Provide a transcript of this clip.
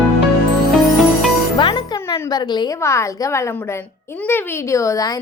வணக்கம் நண்பர்களே, வாழ்க வளமுடன். இந்த வீடியோ தான்.